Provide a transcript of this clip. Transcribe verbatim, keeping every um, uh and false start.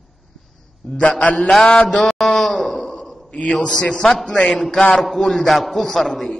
د الله د یو صفت نه انکار کول دا کفر دی.